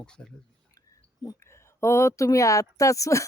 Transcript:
हो, तुम्ही आत्ताच.